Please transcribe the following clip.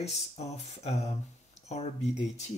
Case of RBAT,